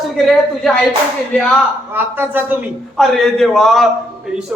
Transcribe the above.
की रे, तुझी आई पण गेली हा. आत्ताच जातो मी. अरे देवा.